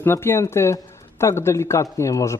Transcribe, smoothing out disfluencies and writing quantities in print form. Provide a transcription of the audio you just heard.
Napięty, tak delikatnie może.